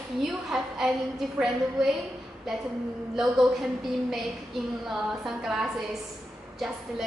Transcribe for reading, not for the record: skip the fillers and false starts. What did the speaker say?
If you have any different way that logo can be made in the sunglasses, just let.